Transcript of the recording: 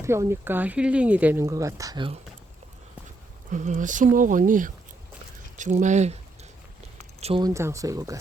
오니까 힐링이 되는 것 같아요. 수목원이 정말 좋은 장소인 것 같습니다.